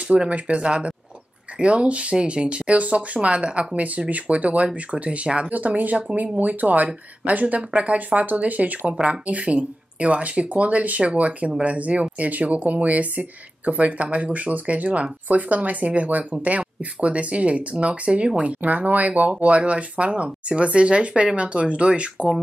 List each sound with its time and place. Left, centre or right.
0.3 s speech: right